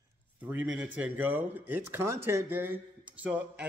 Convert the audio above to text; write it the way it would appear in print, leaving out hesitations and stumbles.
3 minutes and go. It's content day. So